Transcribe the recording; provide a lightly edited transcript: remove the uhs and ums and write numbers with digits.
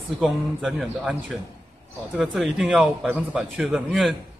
施工人员的安全，这个一定要100%确认，因为。